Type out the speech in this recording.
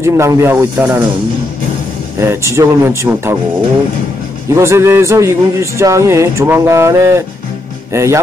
지금 낭비하고 있다라는 지적을 면치 못하고, 이것에 대해서 이궁진 시장이 조만간에